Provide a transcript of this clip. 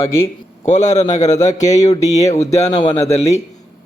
ಕೋಲಾರ ನಗರದ ಕೆಯುಡಿಎ ಉದ್ಯಾನವನದಲ್ಲಿ.